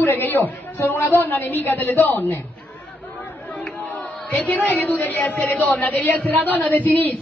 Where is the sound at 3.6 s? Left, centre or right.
Left.